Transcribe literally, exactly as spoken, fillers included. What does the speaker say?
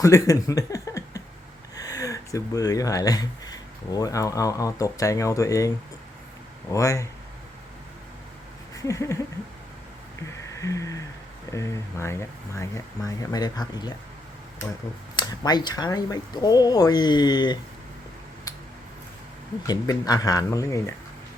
ลื่น ซึบเบอร์ยิ่หายเลย โอ้ยเอาเอาเอาตกใจเงาตัวเอง โอ้ย เออมาอีกแล้วมาอีกแล้วมาอีกแล้วไม่ได้พักอีกแล้ว โอ้ยไม่ใช่ไม่โอ้ย เห็นเป็นอาหารมันหรือไงเนี่ย